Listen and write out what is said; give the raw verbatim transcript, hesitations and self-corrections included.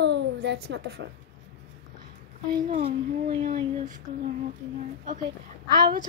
That's not the front. I know, I'm holding it like this because I'm looking at it. Okay, I was.